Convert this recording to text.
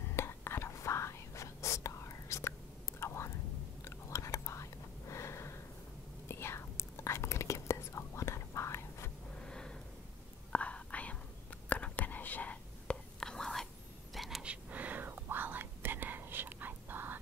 Out of 5 stars. A 1. A 1 out of 5. Yeah, I'm gonna give this a 1 out of 5. Uh, I am gonna finish it, and while I finish, I thought.